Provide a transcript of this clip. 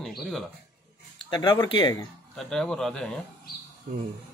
ନେଇକରି ଗଲା। ତା ଡ୍ରାଇଭର କିଏ ଆଜ୍ଞା? ତା ଡ୍ରାଇଭର ରାଧେ ଆଜ୍ଞା।